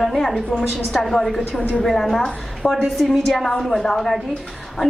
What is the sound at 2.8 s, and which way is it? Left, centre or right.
Speech, centre.